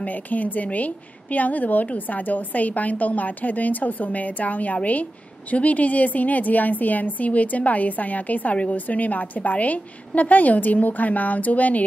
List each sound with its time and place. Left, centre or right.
0.0 s a woman's voice: left